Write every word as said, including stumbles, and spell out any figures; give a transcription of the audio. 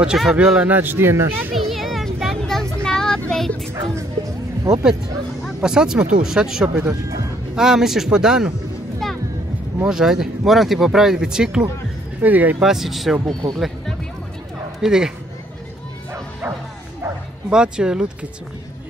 Hoće Fabiola naći di je naš. Ja bi jedan dan došla opet tu. Opet? Pa sad smo tu, šta ćeš opet doći? A, misliš po danu? Da. Može, ajde. Moram ti popraviti biciklu. Vidi ga, i pasić se obukao, gle. Vidi ga. Bacio je lutkicu.